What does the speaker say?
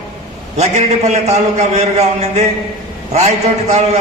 లక్కిరెడ్డిపల్లె తాలూకా వేరుగా ఉండింది, రాయచోటి తాలూకా.